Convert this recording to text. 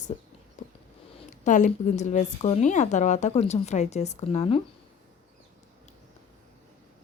తాలింపు గింజలు వేసుకొని ఆ తర్వాత కొంచెం ఫ్రై చేసుకున్నాను.